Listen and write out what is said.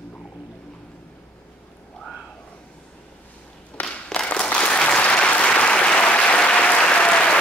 Wow.